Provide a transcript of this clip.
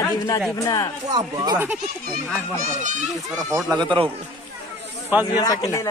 जीवना जीवना आंख बंद करो। नीतीश हॉट लगत रहो। फंस गया सकिना।